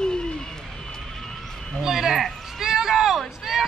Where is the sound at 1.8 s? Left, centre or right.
Centre.